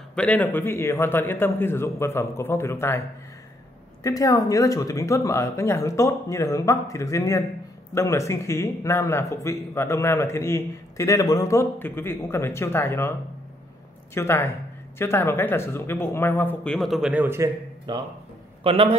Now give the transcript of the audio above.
Vậy nên là quý vị hoàn toàn yên tâm khi sử dụng vật phẩm của Phong thủy Lộc Tài. Tiếp theo, những gia chủ tuổi Bính Tuất mà ở các nhà hướng tốt như là hướng Bắc thì được diên niên, Đông là sinh khí, Nam là phục vị và Đông Nam là thiên y. Thì đây là bốn hướng tốt thì quý vị cũng cần phải chiêu tài cho nó. Chiêu tài bằng cách là sử dụng cái bộ mai hoa phú quý mà tôi vừa nêu ở trên. Đó. Còn năm